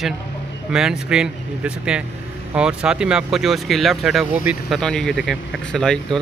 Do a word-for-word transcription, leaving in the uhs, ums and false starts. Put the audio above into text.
Main screen ये देख सकते हैं। और साथ ही मैं आपको जो इसकी लेफ्ट साइड है वो भी दिखाता हूँ जी। ये देखें एक्सल आई दो।